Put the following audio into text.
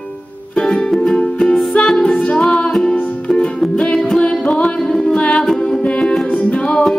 Seven stars, liquid boiling lava, there's no